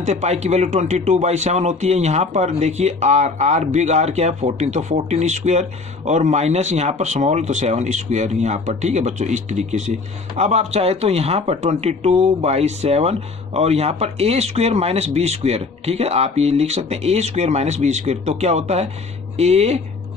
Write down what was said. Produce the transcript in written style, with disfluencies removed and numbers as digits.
पाई की वैल्यू 22/7 होती है। यहाँ पर देखिए are big are क्या है 14, तो 14 स्क्वायर और माइनस यहाँ पर स्मॉल तो 7 स्क्वायर यहाँ पर, ठीक है बच्चों, इस तरीके से। अब आप चाहे तो यहाँ पर 22/7 और यहाँ पर a square minus b square, ठीक है, आप ये लिख सकते हैं a square minus b square। तो क्या होता है ए